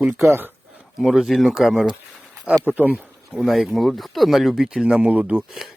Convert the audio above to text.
Кульках в морозильну камеру, а потім вона як молода, хто на любитель на молоду.